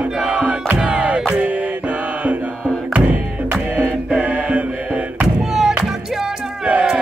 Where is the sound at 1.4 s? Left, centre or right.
Right.